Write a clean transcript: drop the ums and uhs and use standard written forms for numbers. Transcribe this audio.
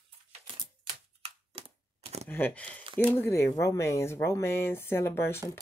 Yeah, look at that. Romance, romance, celebration,